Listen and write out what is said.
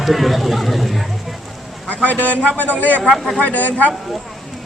ขึ้นบนเตียงได้เลย ค่อยๆเดินครับไม่ต้องรีบครับค่อยๆเดินครับ